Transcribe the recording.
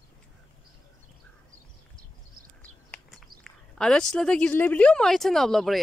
Araçla da girilebiliyor mu Ayten abla buraya?